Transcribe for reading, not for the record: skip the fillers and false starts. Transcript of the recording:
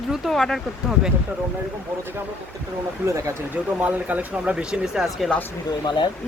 দ্রুত অর্ডার করতে হবে। প্রত্যেকটা রোনা এরকম বড় থেকে আমরা প্রত্যেকটা রোনা খুলে দেখাচ্ছি, যেহেতু মালের কালেকশন আমরা বেশি নিয়েছি আজকে লাস্ট ভিডিও এই মালের।